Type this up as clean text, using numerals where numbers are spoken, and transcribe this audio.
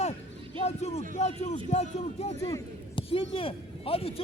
Gel çabuk, gel çabuk, gel çabuk, gel çabuk. Şimdi hadi.